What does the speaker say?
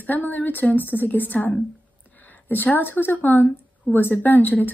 Family returns to Dagestan. The childhood of one who was eventually to